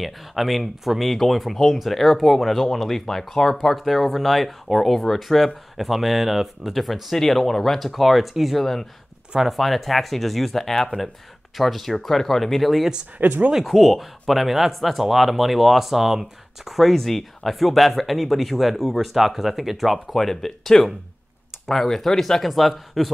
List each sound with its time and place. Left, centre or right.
0.0 s speech: centre
5.8 s speech: centre
6.7 s speech: centre
13.2 s speech: right
13.7 s speech: centre
16.8 s speech: centre
20.2 s speech: centre